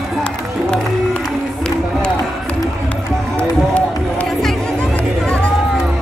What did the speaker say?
या साईडला.